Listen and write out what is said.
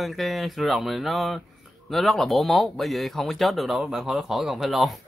Cái xương rồng này nó rất là bổ máu, bởi vì không có chết được đâu, bạn khỏi cần phải lo.